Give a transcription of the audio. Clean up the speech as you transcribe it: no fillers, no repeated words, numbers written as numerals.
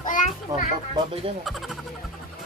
Wala si Mama. Babay ka na.